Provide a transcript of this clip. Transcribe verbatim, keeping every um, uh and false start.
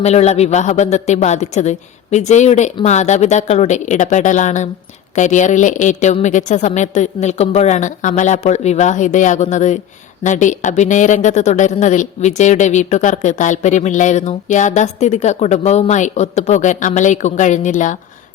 തമ്മിലുള്ള വിവാഹബന്ധത്തെ ബാധിച്ചത് വിജയുടെ മാതാപിതാക്കളുടെ ഇടപെടലാണ്. കരിയറിലെ ഏറ്റവും മികച്ച സമയത്ത് നിൽക്കുമ്പോഴാണ് അമല പോൾ വിവാഹിതയാകുന്നത്. നടി അഭിനയരംഗത്ത് തുടരുന്നതിൽ വിജയുടെ വീട്ടുകാർക്ക് താൽപര്യമില്ലായിരുന്നു. യാഥാസ്ഥിതിക കുടുംബവുമായി ഒത്തുപോകാൻ അമലയ്ക്കും കഴിഞ്ഞില്ല.